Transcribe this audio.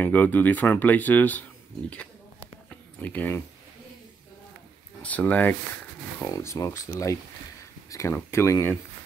Can go to different places. You can select. Holy smokes, the light is kind of killing it.